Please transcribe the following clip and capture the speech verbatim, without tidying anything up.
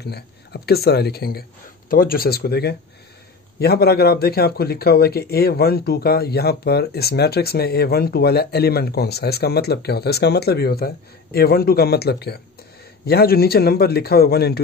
लिखना है। अब किस तरह लिखेंगे, तवज्जो से इसको देखें। यहाँ पर अगर आप देखें, आपको लिखा हुआ है कि ए वन टू का यहाँ पर इस मैट्रिक्स में ए वन टू वाला एलिमेंट कौन सा है। इसका मतलब क्या होता है? इसका मतलब ये होता है, ए वन टू का मतलब क्या है, यहाँ जो नीचे नंबर लिखा हुआ है वन इंटू।